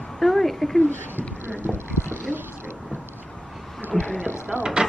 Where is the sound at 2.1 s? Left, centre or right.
Right.